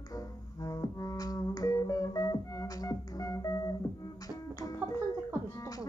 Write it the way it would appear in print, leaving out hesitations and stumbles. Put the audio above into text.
엄청 팝한 색깔이 있었던 것.